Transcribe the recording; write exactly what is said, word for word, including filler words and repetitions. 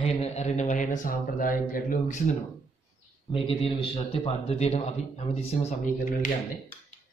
ඇරෙන වහෙන සාම්ප්‍රදායික ගැටලුව විසඳනවා. මේකේ තියෙන විශේෂත්වය පද්ධතියට අපි හැමතිස්සෙම සමීකරණ ලියන්නේ.